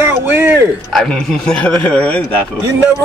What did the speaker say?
That weird? I've never heard that before. You never